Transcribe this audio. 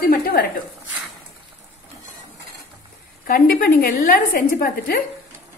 மட்டும் வரட்டும். கண்டிப்பா நீங்க எல்லாரும் செஞ்சு பார்த்துட்டு.